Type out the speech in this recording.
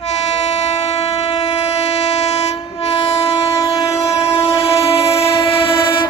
(no speech)